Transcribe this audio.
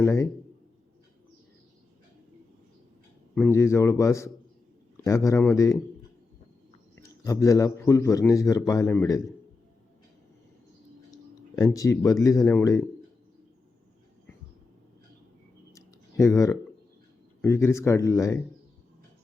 आहे. म्हणजे जवळपास या घरामध्ये आपल्याला फुल फर्निश घर पाहायला मिळेल. यांची बदली झाल्यामुळे हे घर विक्रीस काढलेलं आहे.